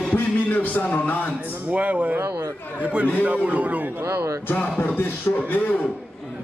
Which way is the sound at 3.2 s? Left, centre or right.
Right.